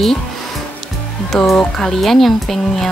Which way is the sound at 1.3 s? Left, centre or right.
Centre.